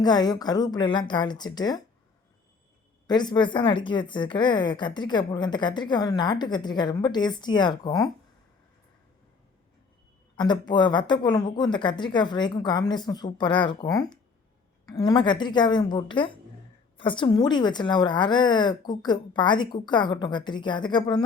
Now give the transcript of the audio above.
வெங்காயம் கருவேப்பிலையெல்லாம் தாளிச்சிட்டு பெருசு பெருசாக நறுக்கி வச்சுருக்கிற கத்திரிக்காய் போடுங்க. இந்த கத்திரிக்காய் வந்து நாட்டு கத்திரிக்காய் ரொம்ப டேஸ்டியாக இருக்கும். அந்த வத்த குழம்புக்கும் இந்த கத்திரிக்காய் ஃப்ரைக்கும் காம்பினேஷன் சூப்பராக இருக்கும். இந்த மாதிரி கத்திரிக்காயையும் போட்டு ஃபஸ்ட்டு மூடி வச்சிடலாம். ஒரு அரை குக்கு, பாதி குக்கு ஆகட்டும் கத்திரிக்காய். அதுக்கப்புறம் தான்.